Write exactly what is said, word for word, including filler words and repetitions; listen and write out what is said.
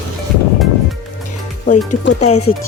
ওইটু কোথায় এসেছি?